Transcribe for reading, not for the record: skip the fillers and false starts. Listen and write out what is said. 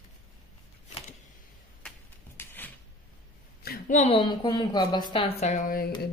Uomo comunque abbastanza.